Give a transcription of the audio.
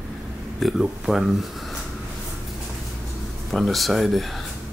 It look on the side there.